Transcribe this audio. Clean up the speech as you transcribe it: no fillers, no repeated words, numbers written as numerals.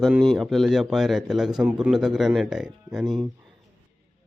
आणि आपल्याला ज्या पायऱ्या आहेत त्याला संपूर्णतः ग्रॅनाईट आहे आणि.